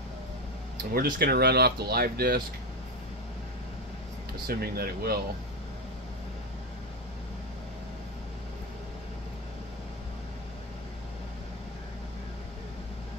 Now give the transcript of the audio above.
And we're just going to run off the live disk, assuming that it will.